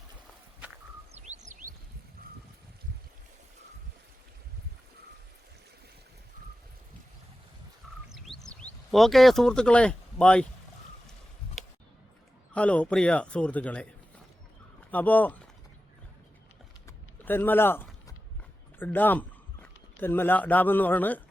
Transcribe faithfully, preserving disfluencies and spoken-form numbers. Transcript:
Okay സുഹൃത്തുക്കളെ, bye. Hello പ്രിയ സുഹൃത്തുക്കളെ, അപ്പോൾ തെന്മല ഡാം തെന്മല ഡാം എന്ന് പറയുന്നത്.